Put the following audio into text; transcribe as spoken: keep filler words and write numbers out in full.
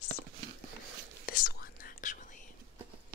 This one, actually.